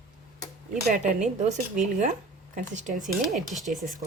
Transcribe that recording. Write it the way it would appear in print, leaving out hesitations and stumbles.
ఈ బ్యాటర్ని దోశకు వీలుగా కన్సిస్టెన్సీని అడ్జస్ట్ చేసేసుకో.